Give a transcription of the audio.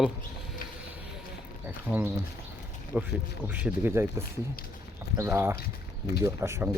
এখন অফিসের দিকে যাইতেছি, আপনারা ভিডিওটার সঙ্গে।